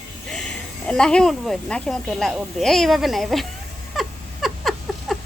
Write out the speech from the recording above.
নাহিম উঠবে, নাহিম উঠবে, এইভাবে না, এভাবে।